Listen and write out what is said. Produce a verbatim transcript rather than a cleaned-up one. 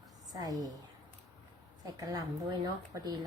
ใส่ ใส่กระหล่ำด้วยเนาะพอดี